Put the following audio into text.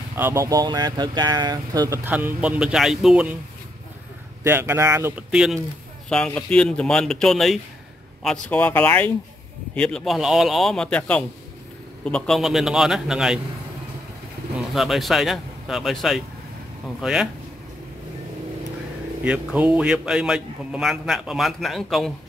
បងបងណាត្រូវការធ្វើកឋិនបុណ្យបច្ច័យ4តកណានុបទានសង្ឃទានចម្រើនបជនអីអត់ស្គាល់កន្លែងរៀបរបស់ល្អល្អមកផ្ទះកុងព្រោះបើកុងគាត់មានទាំងអស់ណាហ្នឹងហើយសើបីសីណាសើបីសីឃើញទេរៀបគ្រូរៀបអីមិនប្រហែលថ្នាក់ប្រហែលថ្នាក់កុង។